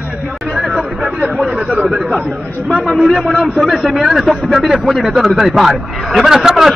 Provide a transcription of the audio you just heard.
800 soft pia mbili 1500 mezani safi. Mama mnunulie mwanao msomeshe 800 soft pia mbili 1500 mezani pale. Bwana shamba la.